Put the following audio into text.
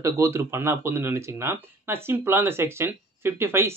Go through பண்ணால் போதும்னு நினச்சிங்கன்னா, நான் சிம்பிளாக அந்த செக்ஷன் 55.